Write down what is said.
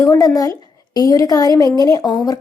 അതുകൊണ്ടെന്നാൽ ഈ ഒരു കാര്യം എങ്ങനെ